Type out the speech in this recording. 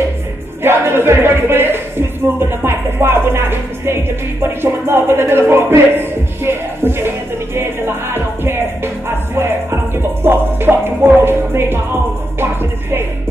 Y'all niggas ain't ready for this. Too smooth on the mic, that's why when I hit the stage, everybody showing love for the Nilla from Abyss. Yeah, put your hands in the air, Nilla, I don't care. I swear, I don't give a fuck. Fucking world, I made my own. Watching the state.